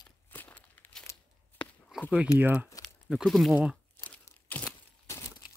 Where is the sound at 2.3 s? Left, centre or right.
Right.